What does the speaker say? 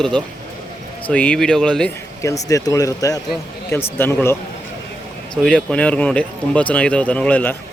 So ಈ ವಿಡಿಯೋಗಳಲ್ಲಿ ಕೆಲಸದ ಎತ್ತುಗಳಿರುತ್ತೆ ಅಥವಾ ಕೆಲಸದ ದನಗಳು. ಸೊ ವಿಡಿಯೋ ಕೊನೆವರೆಗೂ ನೋಡಿ, ತುಂಬ ಚೆನ್ನಾಗಿದ್ದಾವೆ ದನಗಳೆಲ್ಲ.